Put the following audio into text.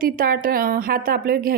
ती ताट हात आपले घ्यायचे.